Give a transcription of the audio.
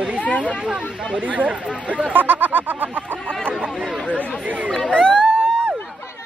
What he said? What he said?